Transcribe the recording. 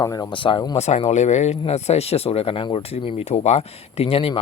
နဲ့တော့မဆိုင်ဘူး။မဆိုင်တော့လည်းပဲ28ဆိုတဲ့ဂဏန်းကိုထိထိမိမိထိုးပါ။ဒီညနေမှာ။